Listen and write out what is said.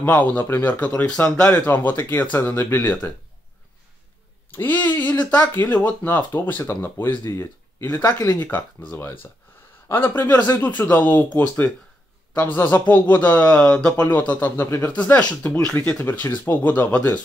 МАУ, например, который всандалит вам вот такие цены на билеты. И или так, или вот на автобусе, там на поезде едь. Или так, или никак называется. А, например, зайдут сюда лоукосты, там за полгода до полета, там, например, ты знаешь, что ты будешь лететь, например, через полгода в Одессу.